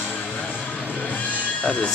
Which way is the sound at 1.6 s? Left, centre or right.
Left.